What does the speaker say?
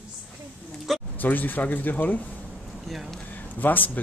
Gut. Soll ich die Frage wiederholen? Ja. Was